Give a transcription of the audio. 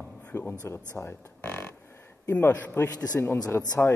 Für unsere Zeit. Immer spricht es in unsere Zeit.